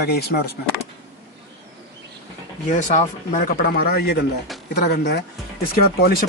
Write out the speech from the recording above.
है इसमें और उसमें। ये साफ मैंने कपड़ा मारा, ये गंदा है, इतना गंदा है। इसके बाद पॉलिश।